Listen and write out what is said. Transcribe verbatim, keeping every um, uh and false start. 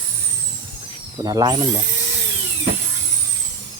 พุ่นน่ะลายมันแหม